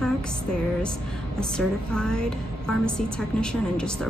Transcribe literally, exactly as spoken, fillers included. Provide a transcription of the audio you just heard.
There's a certified pharmacy technician and just a